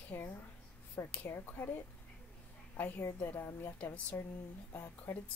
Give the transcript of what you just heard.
Care for CareCredit. I hear that you have to have a certain credit